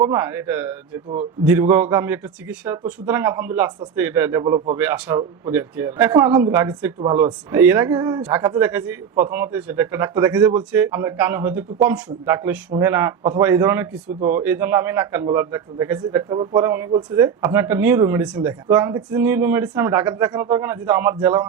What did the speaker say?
না, এটা যেহেতু দীর্ঘগামী একটা চিকিৎসা, তো সুতরাং আলহামদুলিল্লাহ আস্তে আস্তে এটা ডেভেলপ হবে আশা করি আর কি। এখন আলহামদুলিল্লাহ আগে চেয়ে একটু ভালো আছে। এর আগে ঢাকাতে দেখাচ্ছি প্রথমত, সেটা একটা ডাক্তার দেখেছে, বলছে আপনার কানে হয়তো একটু কম শুনে, ডাকলে শুনে না অথবা এই ধরনের কিছু। তো এই জন্য আমি নাক কান গলার ডাক্তার দেখাচ্ছি। দেখার পরে উনি বলছে যে আপনার একটা নিউরো মেডিসিন দেখা। তো আমি দেখছি যে নিউরো মেডিসিন আমি ঢাকাতে দেখানো দরকার না, যেহেতু আমার জেলা।